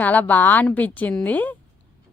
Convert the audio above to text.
చాలా బాగా అనిపించింది.